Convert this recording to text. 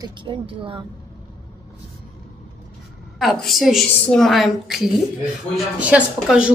Такие вот дела. Так, все еще снимаем клип. Сейчас покажу.